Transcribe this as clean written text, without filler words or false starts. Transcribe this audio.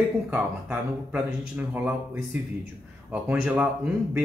Com calma, tá? Pra gente não enrolar esse vídeo. Ó, congelar 1B.